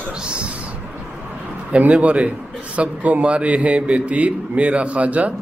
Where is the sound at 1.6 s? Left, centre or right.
Right.